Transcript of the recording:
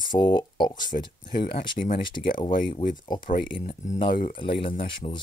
For Oxford, who actually managed to get away with operating no Leyland Nationals.